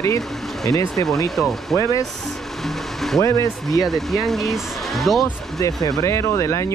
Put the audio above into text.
En este bonito jueves, día de tianguis, 2 de febrero del año.